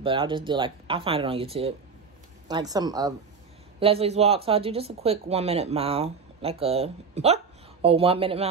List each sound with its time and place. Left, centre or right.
0.0 s speech: centre